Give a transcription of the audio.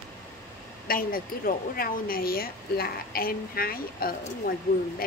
Đây là cái rổ rau này á, là em hái ở ngoài vườn.